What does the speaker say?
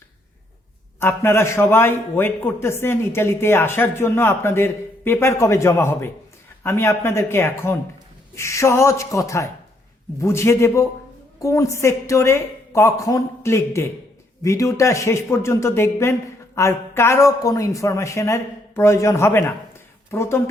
আপনারা সবাই ওয়েট করতেছেন ইটালিতে আসার জন্য, আপনাদের পেপার কবে জমা হবে। আমি আপনাদেরকে এখন সহজ কথায় বুঝিয়ে দেব কোন সেক্টরে কখন ক্লিক ডে। ভিডিওটা শেষ পর্যন্ত দেখবেন, আর কারো কোনো ইনফরমেশনের প্রয়োজন হবে না। প্রথমটা।